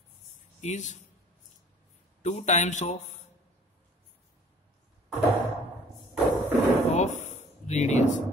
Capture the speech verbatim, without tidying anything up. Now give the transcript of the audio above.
Is two times of of radius.